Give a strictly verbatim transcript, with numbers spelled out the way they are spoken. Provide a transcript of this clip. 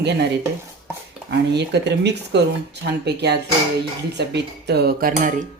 घेणार आहे ते आणि एकत्र मिक्स करून छानपैकी आज इडलीचा बेत करणार आहे.